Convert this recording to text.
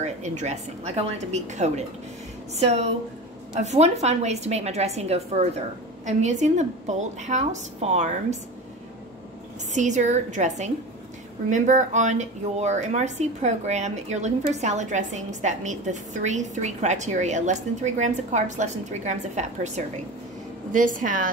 It in dressing. Like I want it to be coated. So I've wanted to find ways to make my dressing go further. I'm using the Bolthouse Farms Caesar dressing. Remember, on your MRC program, you're looking for salad dressings that meet the 3-3 criteria: less than 3 grams of carbs, less than 3 grams of fat per serving. This has